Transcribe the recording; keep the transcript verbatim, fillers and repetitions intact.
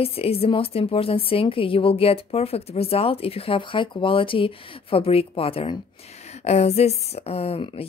This is the most important thing. You will get perfect result if you have high quality fabric pattern. Uh, this um,